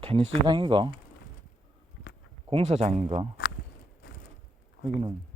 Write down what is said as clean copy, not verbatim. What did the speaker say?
테니스장인가? 공사장인가? 여기는.